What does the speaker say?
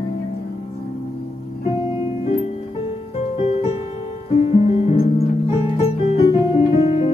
(no speech)